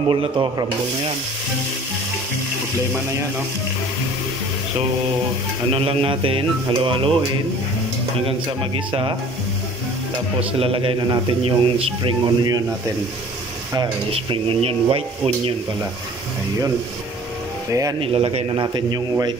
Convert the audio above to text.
Rumble na to, rumble na yan. Problema na yan, no? So, ano lang natin, halo-haloin hanggang sa magisa. Tapos, ilalagay na natin yung spring onion natin. Ah, spring onion, white onion pala. Ayun. Ayan, ilalagay na natin yung white.